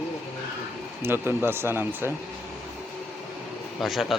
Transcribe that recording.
নতুন বাচ্চা নামছে বাসাটা।